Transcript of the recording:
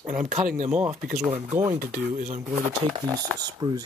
And I'm cutting them off because what I'm going to do is I'm going to take these sprues